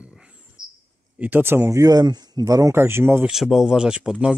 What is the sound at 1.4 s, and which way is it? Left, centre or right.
Speech, right.